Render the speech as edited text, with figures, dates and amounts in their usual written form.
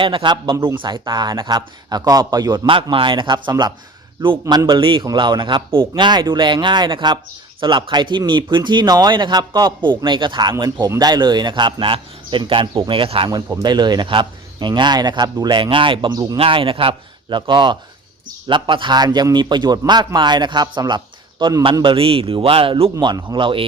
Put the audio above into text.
นะครับบำรุงสายตานะครับก็ประโยชน์มากมายนะครับสำหรับลูกมัลเบอร์รี่ของเรานะครับ ปลูกง่ายดูแลง่ายนะครับสำหรับใครที่มีพื้นที่น้อยนะครับ ก็ปลูกในกระถางเหมือนผมได้เลยนะครับนะเป็นการปลูกในกระถางเหมือนผมได้เลยนะครับ ง่ายๆนะครับ ดูแลง่ายบำรุงง่ายนะครับ แล้วก็ รับประทานยังมีประโยชน์มากมายนะครับสำหรับต้นมัลเบอรี่หรือว่าลูกหม่อนของเราเอง